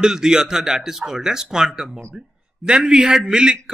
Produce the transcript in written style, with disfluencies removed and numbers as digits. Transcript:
दिया था, that is called as quantum model. Then we had